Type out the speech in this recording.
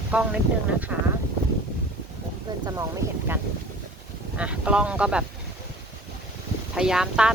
กล้องนิดนึงนะคะ เพื่อนจะมองไม่เห็นกัน อ่ะ กล้องก็แบบ พยายามต้าน